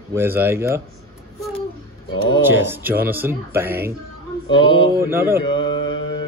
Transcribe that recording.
Wes Agar. Oh. Jess Jonassen, bang. Oh, another.